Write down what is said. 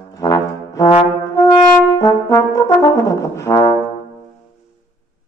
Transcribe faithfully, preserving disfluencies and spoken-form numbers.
(no speech)